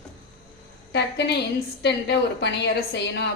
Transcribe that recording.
டக்குன்னு இன்ஸ்டண்ட்டாக ஒரு பணியாரம் செய்யணும்.